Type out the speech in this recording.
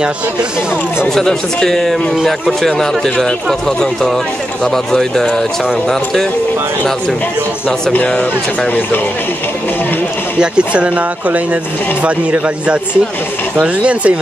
No przede wszystkim jak poczuję narty, że podchodzą, to za bardzo idę ciałem w narty, narty następnie uciekają mi w dół. Jakie cele na kolejne 2 dni rywalizacji? Możesz więcej.